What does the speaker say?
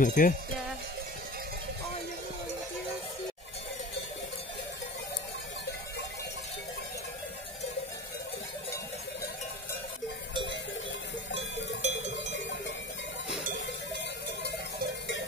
Okay? Yeah. Oh,